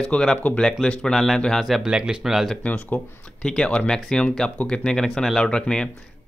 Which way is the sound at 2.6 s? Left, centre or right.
Left.